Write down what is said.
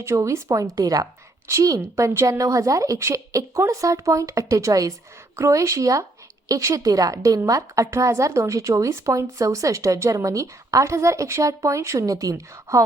24.13, चीन 95,159.48, Croatia 113, Denmark 18,224.64, Germany 8,108.03, Hong.